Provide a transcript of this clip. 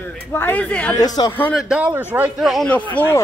Why is it? It's $100 right there on the floor.